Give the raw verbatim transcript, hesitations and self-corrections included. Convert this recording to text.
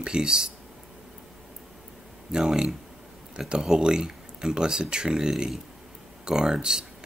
Peace, knowing that the Holy and Blessed Trinity guards.